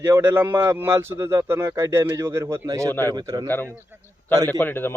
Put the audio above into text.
एवढ्या लांब माल सुद्धा जाताना काही डॅमेज वगैरे होत नाही शेतकरी हो, नाही होत. मित्रांनो. कारण चांगल्या क्वालिटीचा.